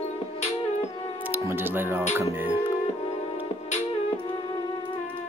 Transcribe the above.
I'm gonna just let it all come in.